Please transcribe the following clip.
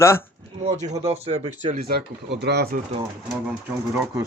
Młodzi hodowcy, jakby chcieli zakup od razu, to mogą w ciągu roku.